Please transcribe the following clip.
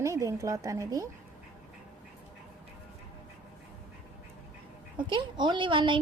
దీని క్లాత్ అనేది. Okay, only 190.